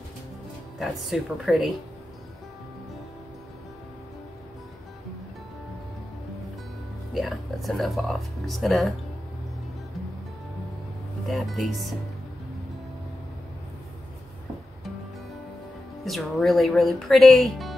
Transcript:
That's super pretty. Yeah, that's enough off. I'm just gonna dab these. It's really, really pretty.